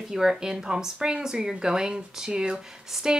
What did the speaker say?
If you are in Palm Springs or you're going to stay